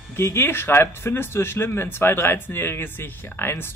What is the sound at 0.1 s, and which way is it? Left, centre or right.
Speech, left.